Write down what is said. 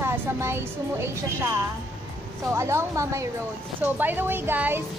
Sa may Sumo Asia siya. So, along Mamay Road. So, by the way guys,